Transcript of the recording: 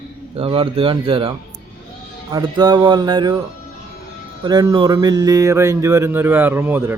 നമുക്ക് അടുത്ത് കാണിച്ചു തരാം. അടുത്ത പോലെ തന്നെ ഒരു 800 മില്ലി റേഞ്ച് വരുന്നൊരു വേറൊരു മോതിരം.